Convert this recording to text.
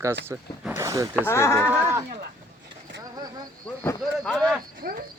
কাজ চলতেছে।